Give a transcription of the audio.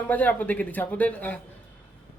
বাজার আপনাদেরকে দিচ্ছি। আপনাদের।